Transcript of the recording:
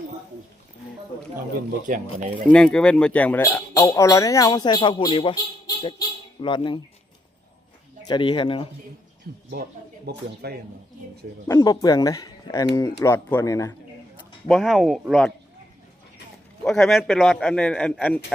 ยามเว็นบ่แจ้งปานใด ยังกลางเว็นบ่แจ้งปานใด เอาหลอดยาวๆ มาใส่ฝั่งพุ้นอีกบ่ จักหลอดหนึ่ง จะดีแค่นั้นเนาะ บ่เปลืองไฟเนาะ ผมซื้อ มันบ่เปลืองเด้ อันหลอดพวกนี้นะ บ่เฮาหลอด ว่าใครแม่นเป็นหลอดอัน